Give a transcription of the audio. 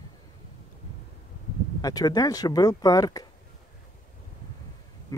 А чуть дальше был парк.